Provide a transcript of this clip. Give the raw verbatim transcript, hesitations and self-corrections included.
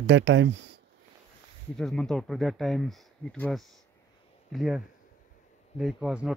That time it was month of October. That time it was clear, lake was not.